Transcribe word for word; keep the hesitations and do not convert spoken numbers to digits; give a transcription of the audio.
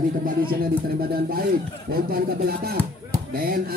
Kembali sana diterima dengan baik. Umpan ke belakang. Dan.